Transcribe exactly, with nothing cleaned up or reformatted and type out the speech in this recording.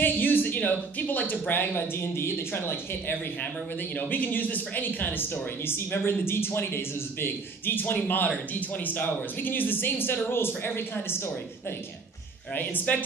Can't use it, you know, people like to brag about D and D. They try to like hit every hammer with it. You know, we can use this for any kind of story. And you see, remember in the D twenty days, it was big. D twenty Modern, D twenty Star Wars. We can use the same set of rules for every kind of story. No, you can't. All right? Inspector